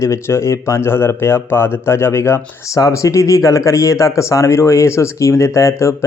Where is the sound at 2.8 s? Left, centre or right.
Left.